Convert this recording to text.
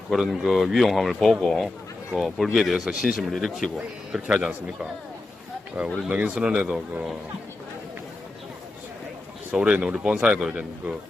그런 그 위용함을 보고 그 불교에 대해서 신심을 일으키고 그렇게 하지 않습니까? 우리 능인선원에도 그 서울에 있는 우리 본사에도 이런 그